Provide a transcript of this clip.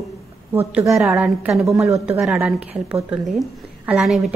ఒత్తుగా రావడానికి, కనుబొమ్మలు ఒత్తుగా రావడానికి హెల్ప్ అవుతుంది. అలానే.